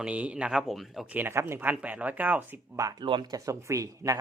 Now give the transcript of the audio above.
นี้นะครับผมโอเคนะครับ1,890 บาทรวมจัดส่งฟรีนะครับ